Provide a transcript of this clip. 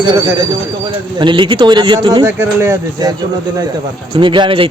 মানে লিখিত হইলে যে তুমি করে লইয়া দিছে, আর কোনোদিন আইতে পারতাম। তুমি গ্রামে যাইতে।